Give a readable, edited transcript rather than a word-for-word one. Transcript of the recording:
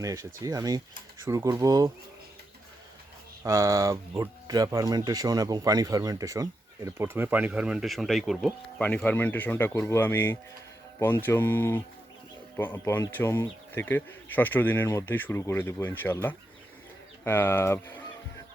এসেছি। আমি শুরু করব ভুট্টা ফার্মেন্টেশন এবং পানি ফার্মেন্টেশন। এর প্রথমে পানি ফার্মেন্টেশনটাই করব। পানি ফার্মেন্টেশনটা করব আমি পঞ্চম থেকে ষষ্ঠ দিনের মধ্যেই শুরু করে দেবো ইনশাল্লাহ।